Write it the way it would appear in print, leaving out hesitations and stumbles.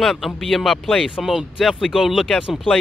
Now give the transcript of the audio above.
I'm gonna be in my place. I'm gonna definitely go look at some places.